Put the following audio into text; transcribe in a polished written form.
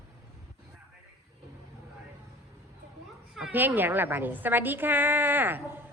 เอาเพลงหยังล่ะบาดนี้ สวัสดีค่ะ